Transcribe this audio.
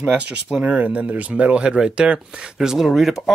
Master Splinter, and then there's Metalhead right there. There's a little read up.